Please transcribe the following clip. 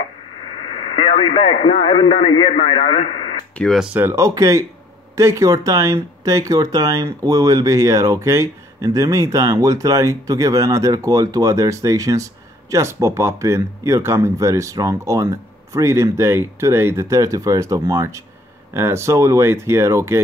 Yeah, I'll be back. No, I haven't done it yet, mate, over. QSL. Okay, take your time, take your time. We will be here, okay? In the meantime, we'll try to give another call to other stations. Just pop up in. You're coming very strong on Freedom Day, today, the 31st of March. So we'll wait here, okay?